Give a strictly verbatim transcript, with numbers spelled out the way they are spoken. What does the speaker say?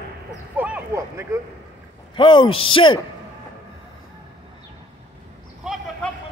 Fuck you up, nigga. Oh shit.